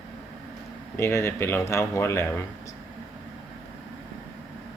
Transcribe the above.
นี่ก็จะเป็นรองเท้าหัวแหลม